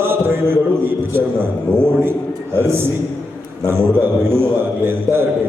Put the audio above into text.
ಪ್ರೇಮಿಗಳು ಈ ಪಿಕ್ಚರ್ನ ನೋಡಿ ಹರಸಿ, ನಮ್ಮ ಹುಡುಗ ವಿನೂ ಆಗಲಿ ಅಂತ.